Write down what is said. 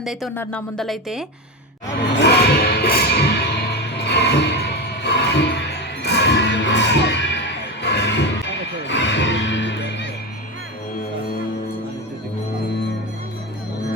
అయితే ఉన్నారు నా ముందలైతే.